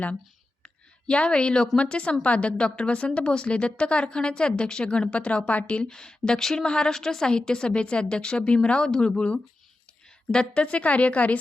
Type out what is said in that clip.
यावेळी लोकमतचे संपादक डॉक्टर वसंत भोसले, दत्त कारखान्याचे अध्यक्ष गणपतराव पाटील, दक्षिण महाराष्ट्र साहित्य सभेचे अध्यक्ष भीमराव धुळबुळू, दत्तचे कार्यकारी.